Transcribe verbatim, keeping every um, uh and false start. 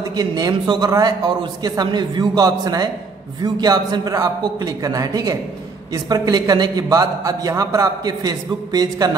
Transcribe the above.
देखिए name show कर रहा है और उसके सामने व्यू का ऑप्शन है, व्यू के ऑप्शन पर आपको क्लिक करना है, ठीक है। इस पर क्लिक करने के बाद अब यहाँ पर आपके फेसबुक पेज का